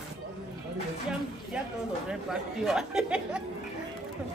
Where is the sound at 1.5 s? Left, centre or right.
Centre.